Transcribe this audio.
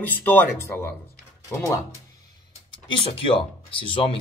História, Gustavo Álvares. Vamos lá. Isso aqui, ó, esses homens.